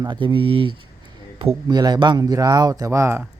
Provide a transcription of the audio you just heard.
อาจจะมี ผุมีอะไรบ้างมีร้าว แต่ว่า